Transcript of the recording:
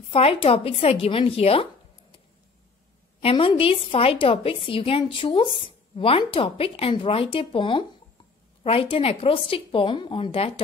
Five topics are given here. Among these five topics, you can choose one topic and write a poem, write an acrostic poem on that